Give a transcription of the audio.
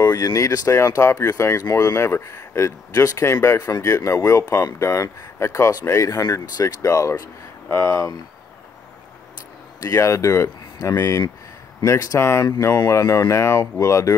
You need to stay on top of your things more than ever. It just came back from getting a wheel pump done. That cost me $806. You got to do it. I mean, next time, knowing what I know now, will I do